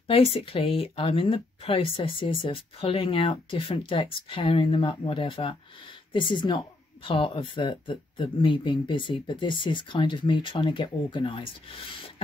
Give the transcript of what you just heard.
Basically, I'm in the processes of pulling out different decks, pairing them up, whatever. This is not part of the me being busy, but this is kind of me trying to get organized.